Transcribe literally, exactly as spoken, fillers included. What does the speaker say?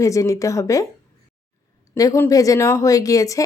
ভেজে নিতে হবে। দেখুন, ভেজে নেওয়া হয়ে গিয়েছে।